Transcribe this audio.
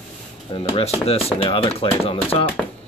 And the rest of this and the other clay is on the top.